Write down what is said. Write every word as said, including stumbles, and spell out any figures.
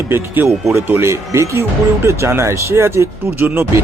বেকিকে উপরে তোলে। বেকি উপরে উঠে জানায় সে আজ একটুর জন্য।